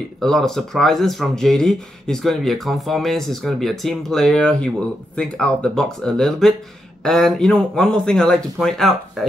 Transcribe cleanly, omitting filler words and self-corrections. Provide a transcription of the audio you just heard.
A lot of surprises from Jaidee. He's going to be a conformist. He's going to be a team player. He will think out of the box a little bit. And you know, one more thing I'd like to point out.